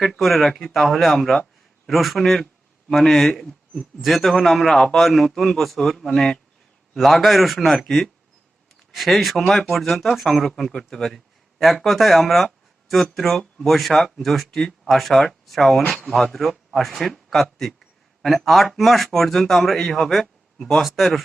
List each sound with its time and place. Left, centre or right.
0.0 s speech: centre